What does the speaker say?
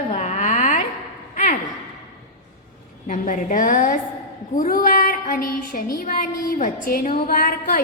વાર આવે. નંબર 10, ગુરુવાર અને શનિવારની વચ્ચેનો વાર કયો?